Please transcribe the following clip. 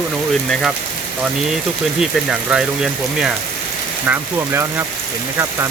โนอึลนะครับ ตอนนี้ทุกพื้นที่เป็นอย่างไรโรงเรียนผมเนี่ย น้ำท่วมแล้วนะครับ เห็นไหมครับตาม